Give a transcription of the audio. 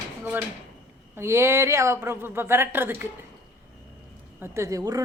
அங்கே பாருங்க, அங்கே ஏறி அவ அப்புறம் விரட்டுறதுக்கு மற்றது.